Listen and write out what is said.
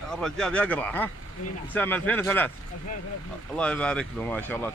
الرجال يقرع ها؟ سام 2003. الله يبارك له ما شاء الله.